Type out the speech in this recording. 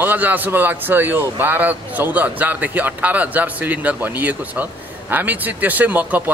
मलाई जहाँसम्म लाग्छ यो 12-14 हजारदेखि 18,000 सिलिन्डर भनिएको छ। हामी चाहिँ त्यसै मक्ख।